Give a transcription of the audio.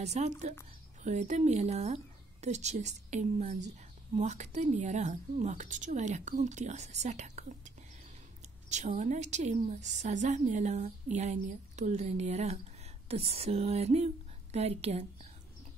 غذا تہٕ فٲیدٕ میلان تہٕ چھِس اَمہِ منٛز مۄکھتہٕ نیران۔ مۄکھتہٕ چھُ واریاہ قۭمتی آسان، سٮ۪ٹھاہ قۭمتی۔ چھانَس چھِ اَمہِ منٛز سزا میلان، یعنی تُلرِ نیران، تہٕ سارنٕے گَرِکٮ۪ن۔